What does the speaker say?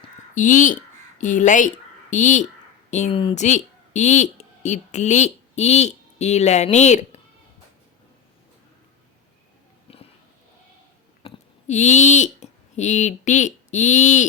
ஈ இலை, ஈ இஞ்சி, ஈ இட்லி, ஈ இளநீர். ஈ ஈட்டி, ஈ.